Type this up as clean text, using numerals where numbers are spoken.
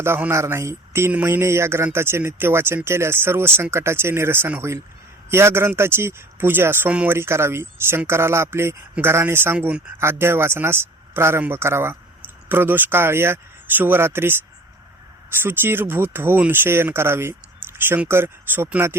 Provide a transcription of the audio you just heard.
होणार नाही. 3 महिने या ग्रंथाचे नित्य वाचन केल्यास सर्व संकटाचे निरसन होईल. या ग्रंथाची पूजा सोमवारी करावी. शंकराला आपले घराणे सांगून अध्याय वाचनास प्रारंभ करावा. प्रदोष काळ या शिवरात्रीस सुचिरभूत होऊन शयन करावे. शंकर स्वप्नात.